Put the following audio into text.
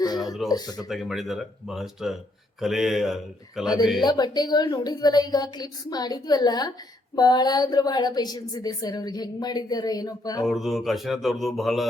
ಆದ್ರೂ ಅವ್ರು ಸಖತ್ತಾಗಿ ಮಾಡಿದ್ದಾರೆ. ಬಹಳಷ್ಟು ಕಲೆ ಕಲಾ. ಅದೆಲ್ಲ ಬಟ್ಟೆಗಳು ನೋಡಿದ್ವಲ್ಲ, ಈಗ ಕ್ಲಿಪ್ಸ್ ಮಾಡಿದ್ವಲ್ಲ, ಬಹಳ ಅಂದ್ರೆ ಬಹಳ ಪೇಶನ್ಸ್ ಇದೆ ಸರ್ ಅವ್ರಿಗೆ. ಹೆಂಗ್ ಮಾಡಿದಾರ ಏನೋಪ್ಪ. ಅವ್ರದ್ದು, ಕಾಶಿನಾಥ್ ಅವ್ರದ್ದು ಬಹಳ.